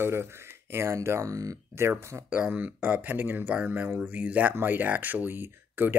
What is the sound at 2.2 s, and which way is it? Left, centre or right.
Speech, centre.